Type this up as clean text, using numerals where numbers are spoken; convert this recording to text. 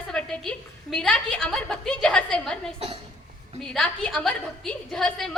असं वाटतं की मीरा की अमर भक्ति जहर से मर नहीं सकती, मीरा की अमर भक्ति जहर से.